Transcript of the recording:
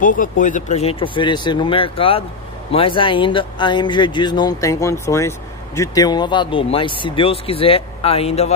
Pouca coisa pra gente oferecer no mercado, mas ainda a MG Diesel não tem condições de ter um lavador. Mas se Deus quiser, ainda vai.